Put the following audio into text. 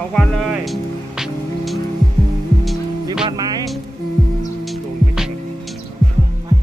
ควันเลย มีควันไหม ลุงไม่ใช่